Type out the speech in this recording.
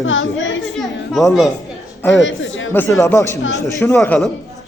Fazla esniyor. Vallahi. Evet. Mesela bak şimdi işte şunu bakalım.